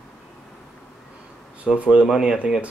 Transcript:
So for the money, I think it's